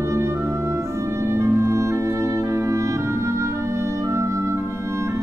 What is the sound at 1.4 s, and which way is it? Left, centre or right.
Clarinet, right.